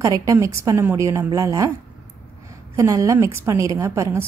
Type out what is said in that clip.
கரெக்டாக மிக்ஸ் பண்ண முடியும் நம்மளால். ஸோ நல்லா மிக்ஸ் பண்ணிடுங்க. பாருங்கள்,